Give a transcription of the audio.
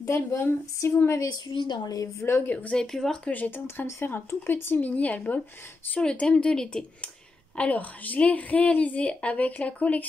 D'album. Si vous m'avez suivi dans les vlogs, vous avez pu voir que j'étais en train de faire un tout petit mini album sur le thème de l'été. Alors, je l'ai réalisé avec la collection.